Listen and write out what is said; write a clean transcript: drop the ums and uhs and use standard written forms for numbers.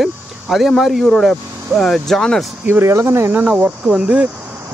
அதே மாதிரி இவரோட ஜானர்ஸ், இவர் எழுதின என்னென்ன ஒர்க் வந்து.